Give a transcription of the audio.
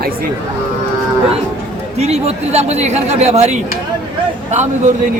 আইসি 30-32 দাম করছে এখানকার ব্যবহারই, তা আমি গরু দিইনি।